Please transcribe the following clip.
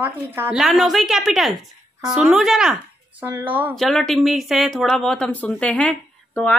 बहुत ही ज्यादा। लर्न हो गई कैपिटल? हाँ। सुनो जरा। सुन लो। चलो टिम्मी से थोड़ा बहुत हम सुनते हैं। तो।